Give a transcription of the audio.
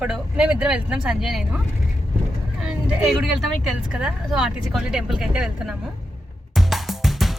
ఇప్పుడు మేమిద్దరం వెళ్తున్నాం, సంజయ్ నేను. అండ్ ఏ గుడికి వెళ్తాం మీకు తెలుసు కదా. So RTC colony టెంపుల్కి అయితే వెళ్తున్నాము.